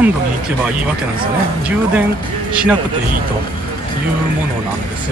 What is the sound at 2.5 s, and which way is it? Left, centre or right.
Speech, centre.